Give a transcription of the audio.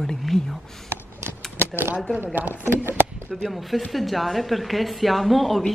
Amore mio. E tra l'altro, ragazzi, dobbiamo festeggiare perché siamo, ho